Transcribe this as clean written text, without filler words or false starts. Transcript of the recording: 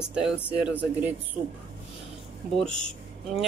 Поставил себе разогреть суп. Борщ. У меня